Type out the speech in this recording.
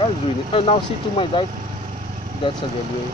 Zuini. And now see to my right, that's a railway.